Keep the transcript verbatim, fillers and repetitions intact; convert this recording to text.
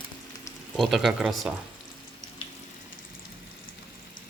Отака краса.